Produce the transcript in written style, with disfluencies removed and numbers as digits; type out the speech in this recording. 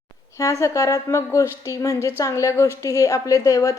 ह्या सकारात्मक गोष्टी म्हणजे चांगल्या गोष्टी हे आपले दैवत.